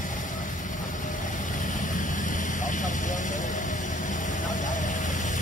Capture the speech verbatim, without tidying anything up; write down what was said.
Lộn xong chưa? Nói vậy.